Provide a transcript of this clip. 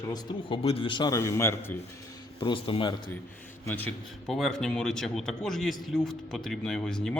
Розтрух, обидві шарові мертві, просто мертві. Значить, по верхньому рычагу також є люфт, потрібно його знімати.